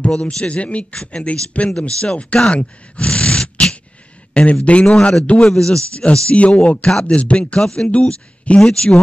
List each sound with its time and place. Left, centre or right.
0.1 s speech: centre
5.5 s speech: centre
6.1 s speech: left
6.9 s speech: centre
7.2 s speech: left